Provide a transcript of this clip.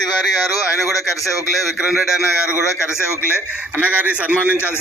తివారీ గారు, ఆయన కూడా కరసేవకులే. విక్రమ్ రెడ్డి అన్న గారు కూడా కరసేవకులే. అన్నగారిని సన్మానించాల్సి.